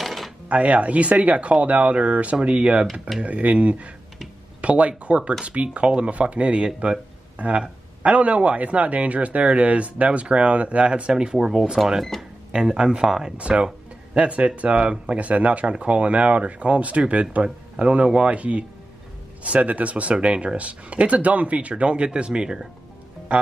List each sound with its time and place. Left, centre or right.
0.0 s a sound: centre
0.5 s speech: right; by 11.8 s centre
12.0 s speech: centre
12.5 s speech: centre
13.4 s speech: right
23.3 s music: right